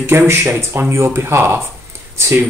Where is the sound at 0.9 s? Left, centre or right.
Right.